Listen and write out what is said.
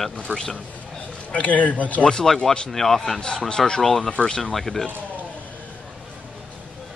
In the first inning? I can't hear you, bud. Sorry. What's it like watching the offense when it starts rolling in the first inning like it did?